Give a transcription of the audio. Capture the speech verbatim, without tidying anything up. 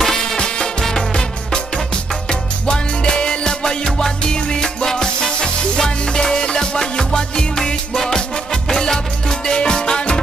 One day lover you want the weak boy. One day lover you want the weak boy. We love today and.